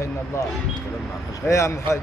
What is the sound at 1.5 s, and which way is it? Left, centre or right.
Speech, left.